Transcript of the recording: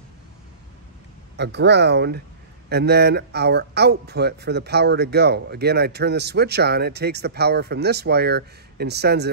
a ground, and then our output for the power to go. Again, I turn the switch on, it takes the power from this wire and sends it.